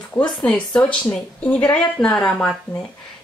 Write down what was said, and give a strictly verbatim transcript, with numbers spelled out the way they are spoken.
Вкусные, сочные и невероятно ароматные.